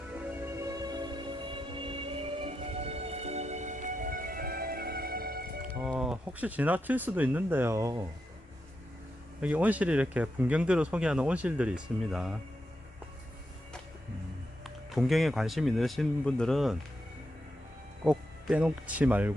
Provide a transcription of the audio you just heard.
혹시 지나칠 수도 있는데요. 여기 온실이 이렇게 풍경들을 소개하는 온실들이 있습니다. 풍경에 관심 있으신 분들은 꼭 빼놓지 말고.